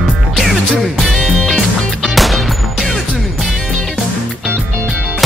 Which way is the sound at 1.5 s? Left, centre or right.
Centre.